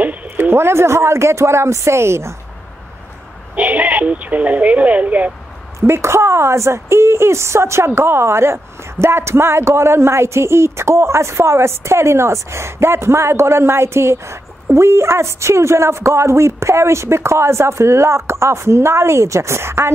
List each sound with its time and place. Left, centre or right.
0.0 s a sound: right
0.4 s speech: right
3.5 s speech: right
5.8 s speech: right